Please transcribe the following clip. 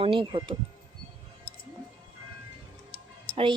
অনেক হতো। আর এই।